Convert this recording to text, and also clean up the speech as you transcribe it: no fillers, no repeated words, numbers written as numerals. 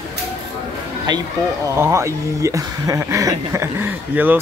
Aha, yellow.